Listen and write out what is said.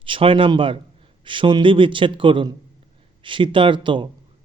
6 number, সন্ধি বিচ্ছেদ করুন। শীতার্ত।